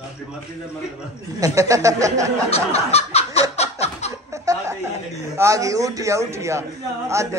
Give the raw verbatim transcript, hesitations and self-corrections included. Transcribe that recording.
आ गई, उठिया उठिया।